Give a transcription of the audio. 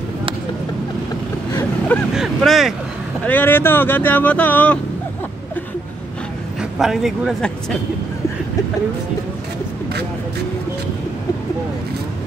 Pre, halika rito, gantihan mo to, oh. Parang hindi gulat sa sabi. Sabi mo sino?